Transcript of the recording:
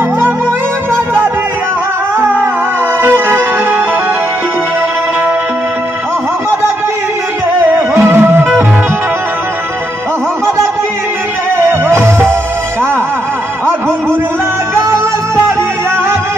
जमुई बजरिया हमरा किन दे हो, हमरा किन दे हो। का आ घुंघरू लागल सरिया।